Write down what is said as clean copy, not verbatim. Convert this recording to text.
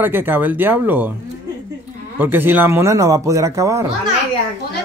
Para que acabe el diablo. Porque sin la mona no va a poder acabar.